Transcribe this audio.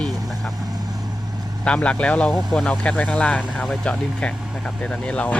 นะครับ ตามหลักแล้วเราก็ควรเอาแคทไว้ข้างล่างนะครับไว้เจาะดินแข็งนะครับ แต่ตอนนี้เรา